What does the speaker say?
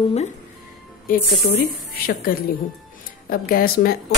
मैं एक कटोरी शक्कर ली हूँ। अब गैस मैं।